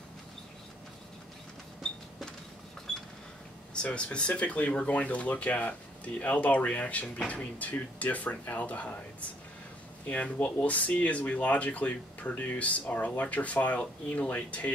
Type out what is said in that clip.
So specifically, we're going to look at the aldol reaction between two different aldehydes. And what we'll see is we logically produce our electrophile enolate